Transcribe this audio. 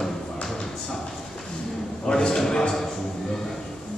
反而会很呛。 What is temperature? 舒服，没有感觉。